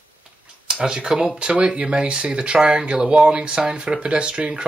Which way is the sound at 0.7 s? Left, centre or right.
Centre.